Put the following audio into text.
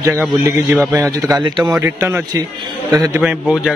ଜାଗା ବୁଲିକି ଯିବା ପାଇଁ ଅଛି। ତ କାଲି ତ ମୋର ରିଟର୍ନ ଅଛି, ତ ସେଥିପାଇଁ ବହୁତ ଜାଗା।